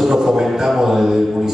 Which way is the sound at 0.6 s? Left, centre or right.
Centre.